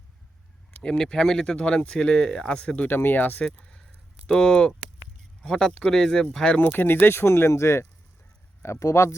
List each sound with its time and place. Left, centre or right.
0.8 s speech: centre
2.9 s speech: left
3.4 s speech: centre
6.6 s speech: left